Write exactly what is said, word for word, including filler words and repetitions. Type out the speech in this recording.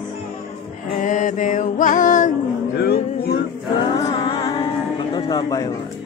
Have a wonderful time. Kanto sa bayo.